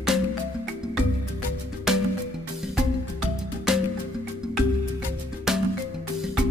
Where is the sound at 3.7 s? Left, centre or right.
Centre.